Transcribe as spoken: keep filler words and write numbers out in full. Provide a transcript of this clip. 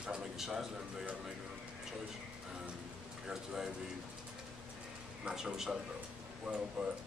Start making shots, then they gotta make a choice. And I guess today we not sure we shot well, but.